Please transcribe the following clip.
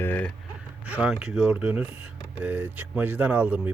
Şu anki gördüğünüz çıkmacıdan aldığım bir